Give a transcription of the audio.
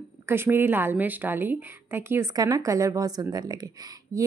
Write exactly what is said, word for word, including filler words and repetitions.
कश्मीरी लाल मिर्च डाली ताकि उसका ना कलर बहुत सुंदर लगे। ये।